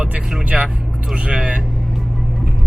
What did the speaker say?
O tych ludziach, którzy